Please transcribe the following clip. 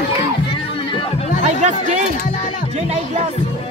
Eyeglass, Jane! Jane, eyeglass!